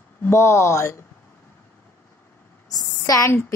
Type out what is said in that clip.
Ball, sand.